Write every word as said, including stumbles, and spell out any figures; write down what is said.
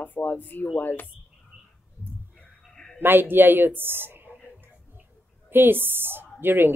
For our viewers. My dear youths, peace during.